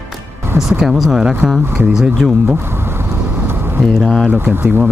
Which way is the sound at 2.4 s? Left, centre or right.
Right.